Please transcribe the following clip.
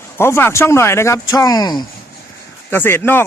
ขอฝากช่องหน่อยนะครับ ช่อง เกษตรนอก